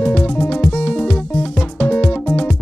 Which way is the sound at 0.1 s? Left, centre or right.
Left.